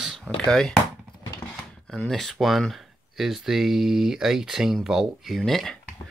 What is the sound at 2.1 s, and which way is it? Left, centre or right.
Speech, centre.